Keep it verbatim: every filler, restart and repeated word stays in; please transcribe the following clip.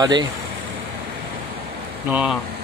Tady. No a.